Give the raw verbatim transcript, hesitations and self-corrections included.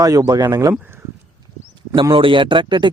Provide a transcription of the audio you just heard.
உபகரணங்களும் நம்மளுடைய டிராக்டர்டெக்.